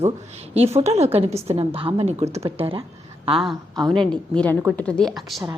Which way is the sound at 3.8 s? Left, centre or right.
Centre.